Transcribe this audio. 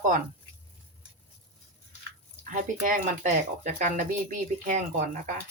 ก่อน ให้พริกแห้งมันแตกออกจากกันนะบี้บี้พริกแห้งก่อนนะคะ